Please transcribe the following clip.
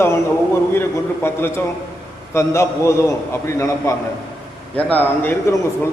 அவங்க ஒவ்வொரு உயிரை கொண்டு 10 லட்சம் தந்தால் போதும் அப்படின்னு நினைப்பாங்க. ஏன்னா அங்கே இருக்கிறவங்க.